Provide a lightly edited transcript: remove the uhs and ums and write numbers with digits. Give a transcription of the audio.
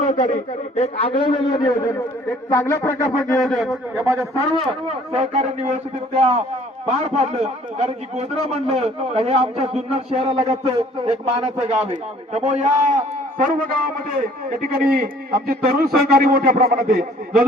सहकारी एक आगळं वेगळं नियोजन, एक चांगल्या प्रकारचं नियोजन या माझ्या सर्व सहकार्यांनी व्यवस्थितरित्या पार पाडलं. कारण की गोधरा म्हणलं तर हे आमच्या जुन्नर शहरालगतचं एक मानाचं गाव आहे. त्यामुळे या सर्व गावामध्ये या ठिकाणी आमचे तरुण सहकारी मोठ्या प्रमाणात आहे. जवळजवळ.